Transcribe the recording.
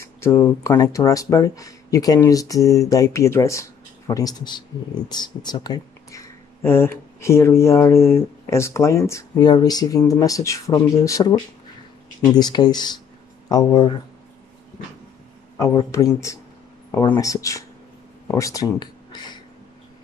to connect to Raspberry. You can use the IP address, for instance. It's okay. Here we are as client, we are receiving the message from the server. In this case, our print, our message, our string.